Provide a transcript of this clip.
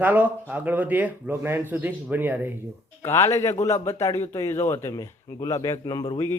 ચાલો આગળ વધીએ, બ્લોગના એન્ડ સુધી બન્યા રહેજો. કાલે જે ગુલાબ બતાડ્યું તો એ જુઓ તમે, ગુલાબ એક નંબર ઉગી.